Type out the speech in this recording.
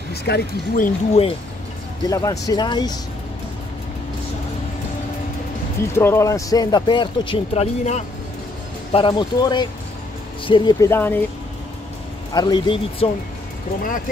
Gli scarichi 2 in 2 della Vancenais, filtro Roland Sand aperto, centralina, paramotore, serie pedane Harley Davidson cromate.